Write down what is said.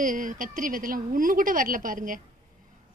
கத்திரி விதெல்லாம் ஒன்று கூட வரல பாருங்க.